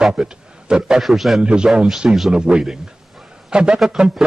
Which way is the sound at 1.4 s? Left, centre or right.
Right.